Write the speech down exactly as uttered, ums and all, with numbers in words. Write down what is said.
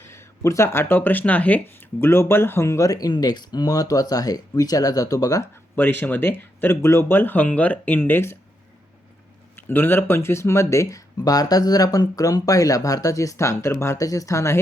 पुढचा आठवा प्रश्न आहे, global hunger index महत्त्वाचा आहे, विचारला जातो बघा परीक्षेमध्ये. तर global hunger index दोन हजार पंचवीसमध्ये भारताचा जर आपण क्रम पाहिला, भारताचे स्थान, तर भारताचे स्थान आहे.